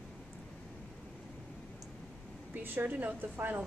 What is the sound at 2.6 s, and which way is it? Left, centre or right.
A woman's voice, right.